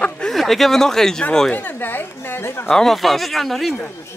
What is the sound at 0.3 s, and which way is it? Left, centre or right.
Speech, centre.